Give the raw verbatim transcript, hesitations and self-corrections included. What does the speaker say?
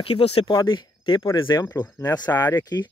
Aqui você pode ter, por exemplo, nessa área aqui,